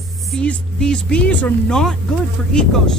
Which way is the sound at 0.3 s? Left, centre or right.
Centre.